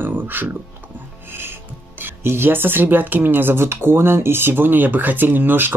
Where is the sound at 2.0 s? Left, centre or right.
Right.